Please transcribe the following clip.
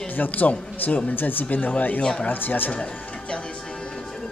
比较重，所以我们在这边的话又要把它夹起来。